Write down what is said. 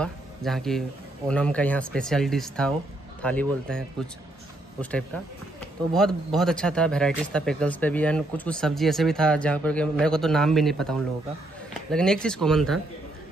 जहाँ की ओनम का यहाँ स्पेशल डिश था, वो थाली बोलते हैं कुछ उस टाइप का। तो बहुत बहुत अच्छा था, वेराइटीज़ था पिकल्स पे भी एंड कुछ कुछ सब्जी ऐसे भी था जहाँ पर कि मेरे को तो नाम भी नहीं पता उन लोगों का, लेकिन एक चीज़ कॉमन था।